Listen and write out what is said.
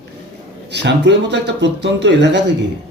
শ্যামপুরের মতো একটা প্রত্যন্ত এলাকা থেকে।